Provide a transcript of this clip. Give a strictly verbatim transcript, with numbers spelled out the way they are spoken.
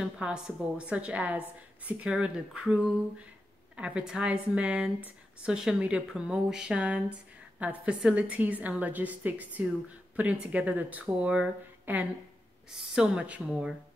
Possible, such as securing the crew, advertisement, social media promotions, uh, facilities and logistics to putting together the tour, and so much more.